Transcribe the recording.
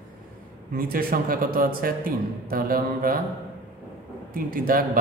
নিচের সংখ্যা কত আছে? 3। তাহলে আমরা তিনটি দাগ।